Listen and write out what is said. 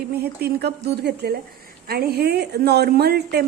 मी हे 3 कप दूध घेतलेलं आहे आणि हे नॉर्मल.